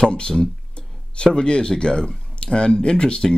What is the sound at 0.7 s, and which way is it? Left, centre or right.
Speech, left.